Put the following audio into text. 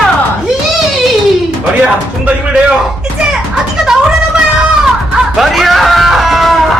마리아, 좀 더 힘을 내요. 이제 아기가 나오려나 봐요. 마리아!